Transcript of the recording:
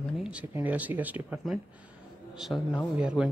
Second year CS department. So now we are going